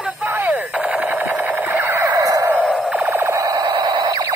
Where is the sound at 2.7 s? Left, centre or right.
Centre.